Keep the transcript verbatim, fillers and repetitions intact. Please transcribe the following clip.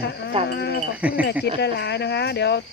อ่าขอบคุณแม่จิตหลายๆนะคะ เดี๋ยว